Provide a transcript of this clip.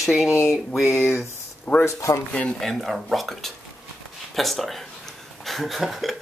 With roast pumpkin and a rocket. Pesto.